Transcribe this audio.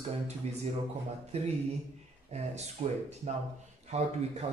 Going to be 0,3 squared. Now, how do we calculate?